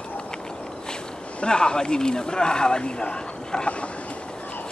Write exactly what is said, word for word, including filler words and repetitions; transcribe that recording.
Brava Divina, brava Diva, brava.